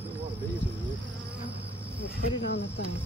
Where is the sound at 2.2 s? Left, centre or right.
Left.